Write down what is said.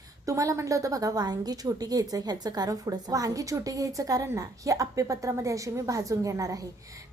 तुम्हाला म्हटलं होतं बघा वांगी छोटी घ्यायचं, ह्याचं कारण पुढं. वांगी छोटी घ्यायचं कारण ना, ही आप्पेपत्रामध्ये अशी मी भाजून घेणार आहे.